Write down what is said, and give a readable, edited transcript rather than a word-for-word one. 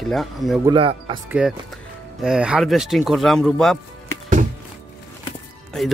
আমি ওগুলা আজকে হারভেস্টিং করলাম রুবাব। এই।